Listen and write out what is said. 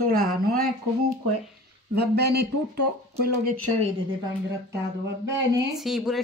Solano, comunque va bene tutto quello che ci avete di pan grattato, va bene? Sì, pure.